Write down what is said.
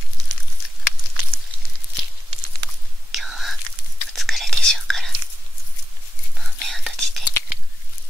今日はお疲れでしょうから、もう目を閉じて。